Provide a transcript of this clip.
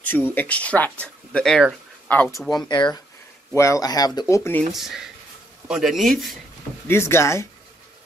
to extract the air out, warm air, while I have the openings underneath this guy.